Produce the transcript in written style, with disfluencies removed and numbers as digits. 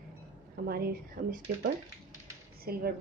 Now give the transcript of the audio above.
ہم اس کے اوپر سلور۔